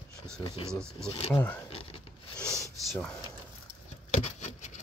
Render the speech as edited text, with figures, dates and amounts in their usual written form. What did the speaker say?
Сейчас я закрою. Все.